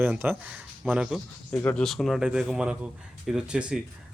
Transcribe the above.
అంతా మనకు ఇక్కడ చూసుకున్నట్టయితే మనకు ఇది వచ్చేసి.